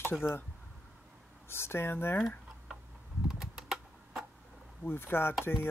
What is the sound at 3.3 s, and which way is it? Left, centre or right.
Typing, centre.